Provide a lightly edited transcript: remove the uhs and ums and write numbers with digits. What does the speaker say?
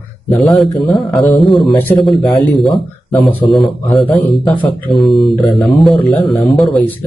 நல்லா இருக்குன்னா அதை வந்து ஒரு மெஷரபிள் வேல்யூவாக நம்ம சொல்லணும். அதை தான் இம்பாக்ட் ஃபேக்டர்ன்ற நம்பர் வைஸில்.